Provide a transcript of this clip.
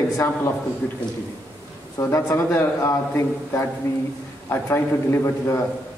Example of compute computing. So that's another thing that we are trying to deliver to the